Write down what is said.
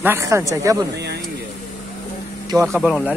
Narxi qancha aka buni? Ikki orqa balonlari.